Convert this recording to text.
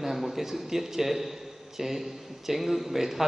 Là một cái sự tiết chế, chế ngự về thân.